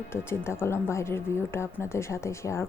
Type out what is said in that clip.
তো চিন্তা করলাম বাইরের ভিউটা আপনাদের সাথে শেয়ার।